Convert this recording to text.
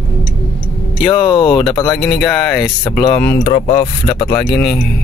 Yo, dapat lagi nih guys. Sebelum drop off dapat lagi nih.